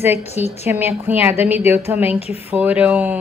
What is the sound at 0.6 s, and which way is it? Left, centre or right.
A woman's voice, centre.